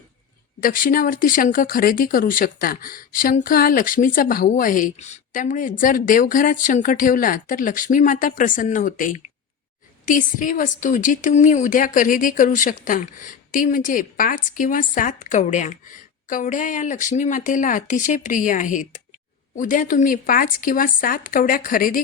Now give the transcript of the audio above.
दक्षिणावर्ती शंख खरेदी करू शकता. शंख हा लक्ष्मीचा भाऊ आहे, त्यामुळे जर देवघरात शंख ठेवला तर लक्ष्मी माता प्रसन्न होते. तिसरी वस्तू जी तुम्ही उद्या खरेदी करू शकता ती म्हणजे 5 किंवा 7 कवड्या. कवड्या या लक्ष्मी मातेला अतिशय प्रिय आहेत. उद्या तुम्ही 5 किंवा 7 कवड्या खरेदी.